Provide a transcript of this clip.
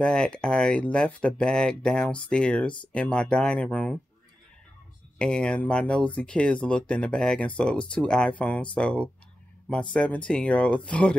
Back, I left the bag downstairs in my dining room, and my nosy kids looked in the bag and saw it was two iPhones. So my 17-year-old thought